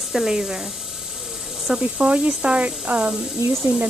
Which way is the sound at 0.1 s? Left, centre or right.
Centre.